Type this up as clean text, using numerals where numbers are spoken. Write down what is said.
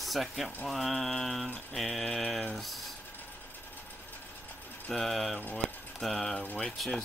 Second one is the Witch's